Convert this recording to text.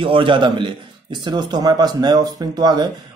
और ज़्यादा मिले। इससे दोस्तों हमारे पास नए ऑफस्प्रिंग तो आ गए।